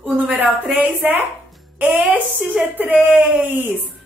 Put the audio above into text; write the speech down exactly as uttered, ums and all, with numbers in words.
O numeral três é este G três.